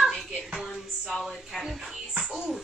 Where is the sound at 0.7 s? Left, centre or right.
Centre.